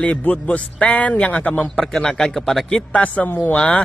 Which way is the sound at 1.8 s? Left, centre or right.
Centre.